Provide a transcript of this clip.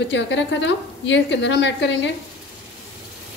बचा के रखा था ये इसके अंदर हम ऐड करेंगे।